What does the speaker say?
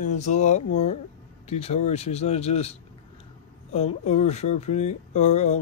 And it's a lot more detail rich. It's not just over sharpening or